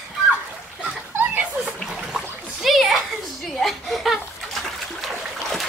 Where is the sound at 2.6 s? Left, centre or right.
Centre.